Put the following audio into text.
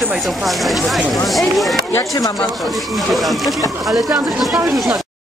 Trzymaj tą palmę. Ja trzymam, Antoś. Ale ty, Antoś, dostałeś już na.